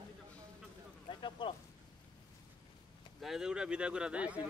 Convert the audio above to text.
গাড়িতে উঠে বিদায় করে দেয়।